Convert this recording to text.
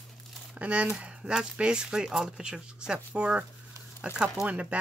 And then that's basically all the pictures except for a couple in the back.